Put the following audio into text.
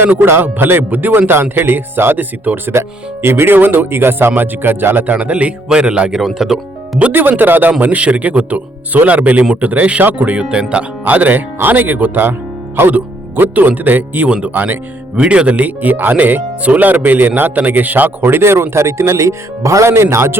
ಕೂಡ ಭಲೆ ಬುದ್ಧಿವಂತ ಅಂತ ಹೇಳಿ ಸಾಧಿಸಿ ತೋರಿಸಿದೆ. ಈ ವಿಡಿಯೋ ಒಂದು ಈಗ ಸಾಮಾಜಿಕ ಜಾಲತಾಣದಲ್ಲಿ ವೈರಲ್ ಆಗಿರುವಂತದ್ದು. ಬುದ್ಧಿವಂತರಾದ ಮನುಷ್ಯರಿಗೆ ಗೊತ್ತು ಸೋಲಾರ್ ಬೇಲಿ ಮುಟ್ಟಿದ್ರೆ ಶಾಕ್ ಹೊಡೆಯುತ್ತೆ ಅಂತ. ಆದ್ರೆ ಆನೆಗೆ ಗೊತ್ತಾ? ಹೌದು, ಗೊತ್ತು ಅಂತಿದೆ ಈ ಒಂದು ಆನೆ. ವಿಡಿಯೋದಲ್ಲಿ ಈ ಆನೆ ಸೋಲಾರ್ ಬೇಲಿಯನ್ನ ತನಗೆ ಶಾಕ್ ಹೊಡೆದೇ ಇರುವಂತಹ ರೀತಿನಲ್ಲಿ ಬಹಳನೇ ನಾಜೂಕಾಗಿ.